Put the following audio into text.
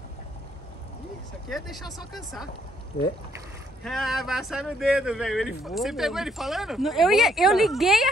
Ih, isso aqui é deixar só cansar. É. Ah, vai assar no dedo, velho. Você pegou ele falando? Eu liguei a